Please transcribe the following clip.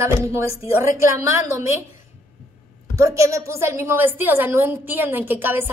El mismo vestido, reclamándome por qué me puse el mismo vestido. O sea, no entiendo en qué cabeza.